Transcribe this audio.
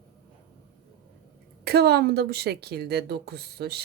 Kıvamı da bu şekilde, dokusu.